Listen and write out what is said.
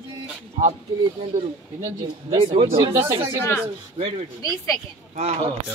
आपके लिए इतने दूर। 10 सेकंड, सिर्फ 10 सेकंड, सिर्फ 10। Wait wait. 20 second. हाँ।